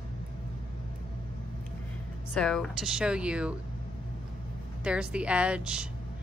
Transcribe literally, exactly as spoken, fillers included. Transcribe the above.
So to show you, there's the edge.